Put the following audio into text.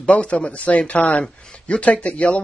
Both of them at the same time. You'll take that yellow.